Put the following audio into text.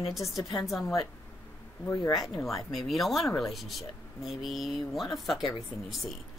It just depends on where you're at in your life. Maybe you don't want a relationship. Maybe you want to fuck everything you see.